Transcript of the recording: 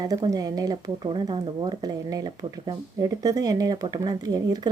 அதை கொஞ்சம் எண்ணெயில் போட்டோன்னே நான் அந்த ஓரத்தில் எண்ணெயில் போட்டிருக்கேன். எடுத்ததும் எண்ணெயில் போட்டோம்னா இருக்கிற.